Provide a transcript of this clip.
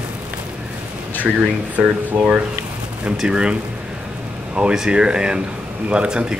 Triggering third floor, empty room. Always here, and I'm glad it's empty.